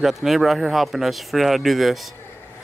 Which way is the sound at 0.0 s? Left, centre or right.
Centre.